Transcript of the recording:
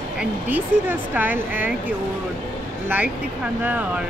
And DC the style ہے کہ اوہ لائٹ دکھاندا ہے اور